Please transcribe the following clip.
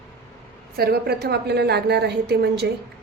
सर्वप्रथम आपल्याला लागणार आहे ते म्हणजे